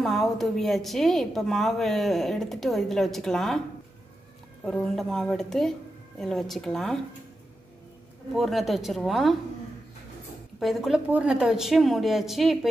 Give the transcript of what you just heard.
மாவு தூவியாச்சு. இப்போ மாவு எடுத்துட்டு இதில் வச்சுக்கலாம். ஒரு உருண்டை மாவு எடுத்து இதில் வச்சுக்கலாம். பூரணத்தை வச்சுருவோம். இப்போ இதுக்குள்ளே பூரணத்தை வச்சு மூடியாச்சு. இப்போ